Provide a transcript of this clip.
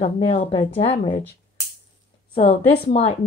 Of nail bed damage. So this might